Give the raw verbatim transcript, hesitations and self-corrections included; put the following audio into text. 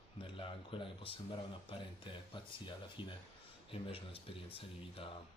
Nella, in quella che può sembrare un'apparente pazzia, alla fine è invece un'esperienza di vita.